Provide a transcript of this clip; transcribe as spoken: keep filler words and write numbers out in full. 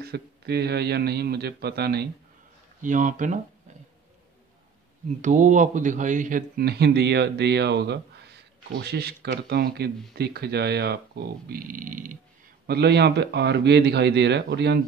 सकते हैं या नहीं मुझे पता नहीं। यहाँ पे ना दो आपको दिखाई शायद नहीं दिया दिया होगा, कोशिश करता हूँ कि दिख जाए आपको भी। मतलब यहाँ पे R B I दिखाई दे रहा है और यहाँ।